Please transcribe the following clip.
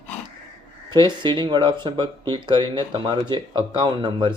Fresh સીડિંગવાળા option પર click કરીને તમારો જે અકાઉન્ટ નંબર.